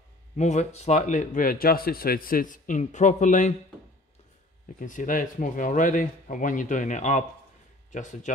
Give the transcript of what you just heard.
Move it slightly, readjust it so it sits in properly. You can see that it's moving already, and when you're doing it up, just adjust.